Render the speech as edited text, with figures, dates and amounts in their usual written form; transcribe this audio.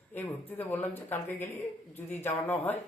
এই ভিত্তিতে বললাম যে কালকে গেলে যদি যাওয়া না হয়।